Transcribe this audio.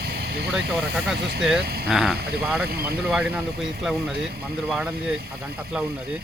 ఇది కూడా ఒక రకంగా చూస్తే అది మందులు వాడినందుకు ఇట్లా ఉన్నది, మందులు వాడంది ఆ గంట అట్లా ఉన్నది.